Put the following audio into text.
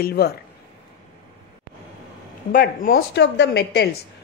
Silver. But most of the metals